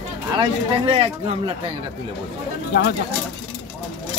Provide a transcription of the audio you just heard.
250 ট্যাংরা এক গামলা ট্যাংরা তুলে বসে।